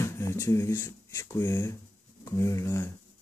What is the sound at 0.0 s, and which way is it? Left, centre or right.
Speech, centre.